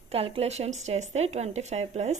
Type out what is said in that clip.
Calculations చేస్తే 25 plus.